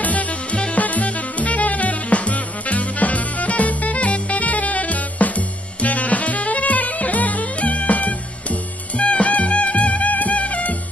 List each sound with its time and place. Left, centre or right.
0.0 s music: left